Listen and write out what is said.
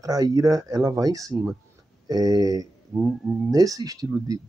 Traíra, ela vai em cima. Nesse estilo de,